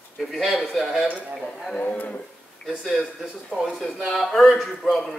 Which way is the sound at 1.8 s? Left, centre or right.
Left.